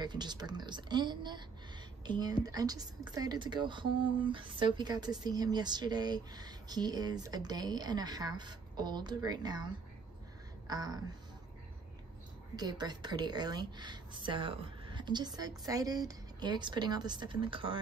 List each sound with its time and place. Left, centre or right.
0.0 s a woman's voice: centre
10.7 s a woman's voice: centre
12.5 s a woman's voice: centre